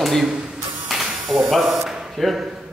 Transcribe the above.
On our butt here.